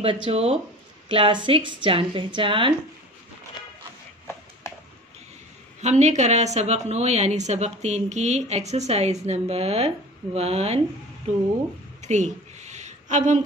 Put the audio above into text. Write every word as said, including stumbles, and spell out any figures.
बच्चों, class six जान पहचान। हमने करा सबक नौ यानी सबक तीन की exercise number one two three। अब हम।